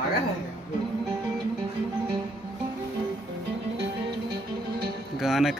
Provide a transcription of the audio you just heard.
गाना।